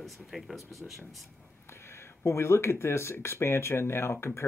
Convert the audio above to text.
To take those positions. When we look at this expansion now compared